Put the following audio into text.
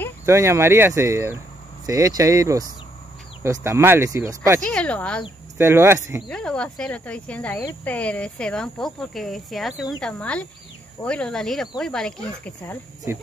Doña María se echa ahí los tamales y los paches. Sí, yo lo hago. ¿Usted lo hace? Yo lo voy a hacer, lo estoy diciendo a él, pero se va un poco porque se hace un tamal. Hoy la libra pollo vale 15 quetzales. Sí.